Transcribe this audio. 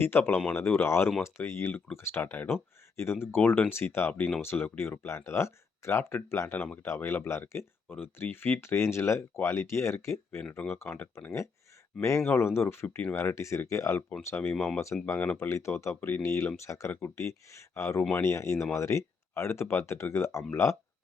சீத்தாப்பழமானது ஒரு 6 மாதத்துல ஈல்டு கொடுக்க ஸ்டார்ட் ஆகிடும். இது வந்து கோல்டன் சீதா அப்படின்னு நம்ம சொல்லக்கூடிய ஒரு பிளான்ட் தான். கிராஃப்டட் பிளான்ட்டை நம்மக்கிட்ட அவைலபிளாக இருக்குது. ஒரு 3 ஃபீட் ரேஞ்சில் குவாலிட்டியாக இருக்குது. வேணுன்றவங்க கான்டாக்ட் பண்ணுங்கள். மேங்காவில் வந்து ஒரு 15 வெரைட்டிஸ் இருக்குது. அல்போன்சா, மீமா, வசந்த், பங்கனப்பள்ளி, தோத்தாபுரி, நீலம், சக்கரைக்குட்டி, ருமானியா இந்த மாதிரி. அடுத்து பார்த்துட்டு இருக்குது அம்லா.